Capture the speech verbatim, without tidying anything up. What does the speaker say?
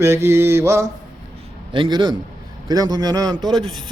배기와 앵글은 그냥 두면은 떨어질 수 있어요.